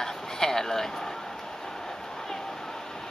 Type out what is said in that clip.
แน่เลย